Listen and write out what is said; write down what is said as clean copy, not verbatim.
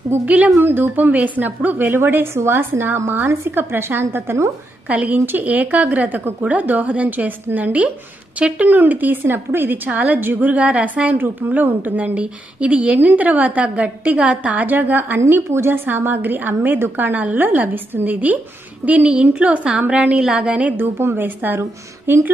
గుగ్గిలం ధూపం వేసినప్పుడు వెలువడే సువాసన మానసిక ప్రశాంతతను కలిగించి ఏకాగ్రతకు కూడా దోహదం చేస్తుందండి. చెట్టు నుండి తీసినప్పుడు ఇది చాలా జిగురుగా రసాయన రూపంలో ఉంటుందండి. ఇది ఎండిన తర్వాత గట్టిగా తాజాగా అన్ని పూజా సామాగ్రి అమ్మే దుకాణాలలో లభిస్తుంది. దీన్ని ఇంట్లో సాంబ్రాణి లాగానే ధూపం వేస్తారు. ఇంట్లో.